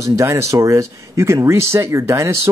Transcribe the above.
Dinosaur is you can reset your dinosaur.